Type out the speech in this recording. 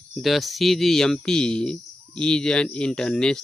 The CGMP is an international.